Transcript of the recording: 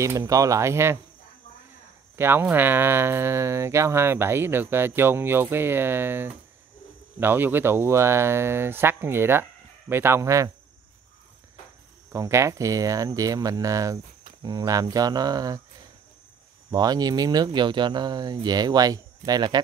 Mình coi lại ha. Cái ống 27 được chôn vô cái đổ vô cái tụ sắt như vậy đó, bê tông ha. Còn cát thì anh chị em mình làm cho nó bỏ như miếng nước vô cho nó dễ quay. Đây là cát.